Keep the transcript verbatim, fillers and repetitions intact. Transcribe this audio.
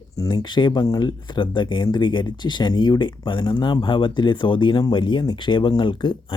നിക്ഷേപങ്ങളിൽ ശ്രദ്ധ കേന്ദ്രീകരിച്ച് ശനിയുടെ പതിനൊന്നാം ഭാവത്തിലെ സ്വാധീനം വലിയ നിക്ഷേപങ്ങൾക്ക്.